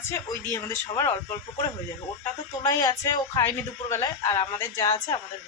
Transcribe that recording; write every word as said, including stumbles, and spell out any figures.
আছে, ওই দিয়ে আমাদের সবার অল্প অল্প করে হয়ে যাবে। ওরটা তো তোলাই আছে, ও খায়নি দুপুরবেলায়, আর আমাদের যা আছে আমাদের।